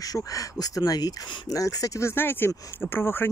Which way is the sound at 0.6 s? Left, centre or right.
Left.